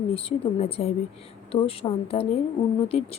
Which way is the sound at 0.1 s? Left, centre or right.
Left.